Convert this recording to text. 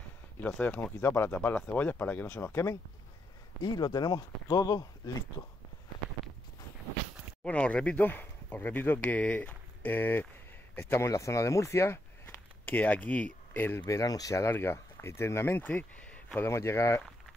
Y los tallos que hemos quitado para tapar las cebollas, para que no se nos quemen. Y lo tenemos todo listo. Bueno, os repito que estamos en la zona de Murcia, que aquí el verano se alarga eternamente. Podemos llegar.